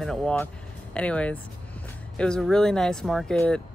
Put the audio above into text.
Minute walk. Anyways, it was a really nice market.